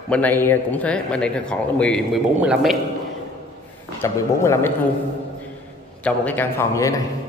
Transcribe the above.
Bên này cũng thế, bên này thì khoảng 14 15 mét, tầm 14 15 mét vuông trong một cái căn phòng như thế này.